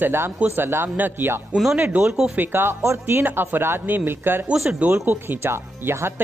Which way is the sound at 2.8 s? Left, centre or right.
Right.